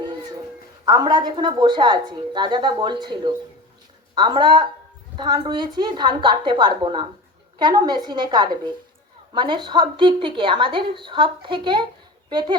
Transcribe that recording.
দিয়েছে। আমরা যেখানে বসে আছি, রাজাদা বলছিল আমরা ধান রুইয়েছি, ধান কাটতে পারবো না, কেন মেশিনে কাটবে। মানে সব দিক থেকে আমাদের সব থেকে পেটে।